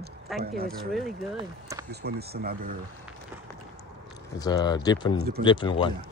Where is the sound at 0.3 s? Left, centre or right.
Centre.